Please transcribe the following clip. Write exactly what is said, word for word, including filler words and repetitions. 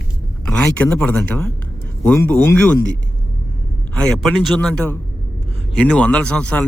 రాయి కింద పడదంటావా? వంగి వంగి ఉంది. అలా ఎప్పటి నుంచి ఉందంటావు? ఎన్ని వందల సంవత్సరాల.